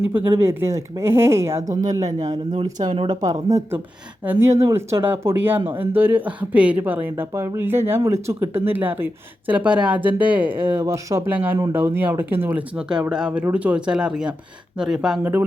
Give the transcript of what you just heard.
ഇനിയിപ്പോൾ ഇങ്ങോട്ട് വരില്ലേ നോക്കുമ്പോൾ, ഏയ് അതൊന്നുമല്ല, ഞാനൊന്ന് വിളിച്ച് അവനോട് പറന്നെത്തും, നീ ഒന്ന് വിളിച്ചോടാ പൊടിയാന്നോ എന്തോ ഒരു പേര് പറയണ്ട. അപ്പോൾ ഇല്ല ഞാൻ വിളിച്ചു കിട്ടുന്നില്ല അറിയും, ചിലപ്പോൾ രാജന്റെ വർക്ക്ഷോപ്പിലെങ്ങാനും ഉണ്ടാവും, നീ അവിടേക്കൊന്ന് വിളിച്ചു നോക്കാം, അവിടെ അവരോട് ചോദിച്ചാൽ അറിയാം എന്ന് പറയും. അപ്പോൾ അങ്ങോട്ട്.